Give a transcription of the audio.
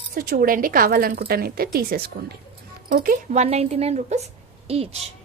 So చూడండి, కావాలనుకుంటానైతే తీసేసుకోండి. Okay, 199 rupees each.